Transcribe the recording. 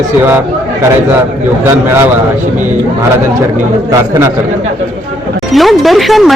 सेवा करायचा योगदान मिळावा अशी मी महाराजांचरणी प्रार्थना करतो. लोकदर्शन.